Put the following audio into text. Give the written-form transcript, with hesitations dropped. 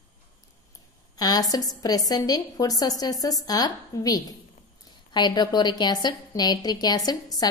Acids present in food substances are weak. Hydrochloric acid, nitric acid,